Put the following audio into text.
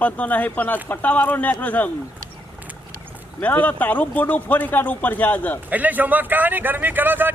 તો નહીં, પણ આ પટ્ટાવાળો નીકળ્યો છે. મેં તો તારું બોડું ફોડી કાઢવું પડશે આજે. એટલે શોમાં કહાની ગરમી કરો છો?